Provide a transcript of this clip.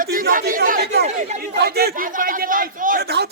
तीन धाव, तीन धाव, तीन धाव. तीन पाहिजे, तीन पाहिजे. ए, धाव.